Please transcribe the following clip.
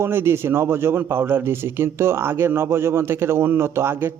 দিয়েছি, নবযৌবন পাউডার দিয়েছি, কিন্তু আগের নবযৌবন থেকে এটা উন্নত। আগের।